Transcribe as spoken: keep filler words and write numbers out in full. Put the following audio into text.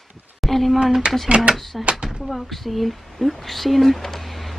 Eli mä oon nyt tosiaan lähdössä kuvauksiin yksin.